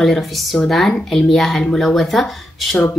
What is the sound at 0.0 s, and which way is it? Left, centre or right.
Speech, centre.